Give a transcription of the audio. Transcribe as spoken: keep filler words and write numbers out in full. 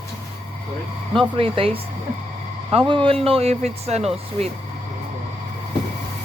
Sorry? No free taste? How we will know if it's ano, sweet?